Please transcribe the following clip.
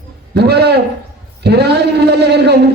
ఇవాళ కిరాయి ఇళ్ళల్లో కనుక.